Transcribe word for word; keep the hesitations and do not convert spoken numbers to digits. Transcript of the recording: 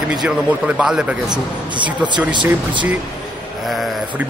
Che mi girano molto le balle perché su, su situazioni semplici eh, free.